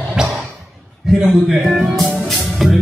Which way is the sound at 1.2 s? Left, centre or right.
Centre.